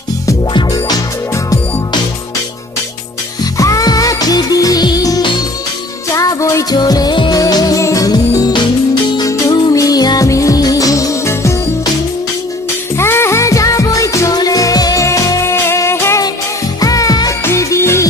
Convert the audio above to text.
একদিন যাবই চলে তুমি আমি, হ্যাঁ হ্যাঁ যাবই চলে একদিন।